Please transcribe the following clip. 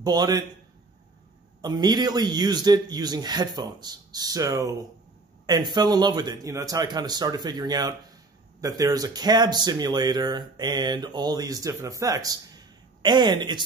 Bought it, immediately used it using headphones. So, and fell in love with it. You know, that's how I kind of started figuring out that there's a cab simulator and all these different effects. And it's